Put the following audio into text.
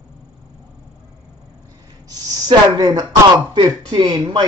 7 of 15, Mike.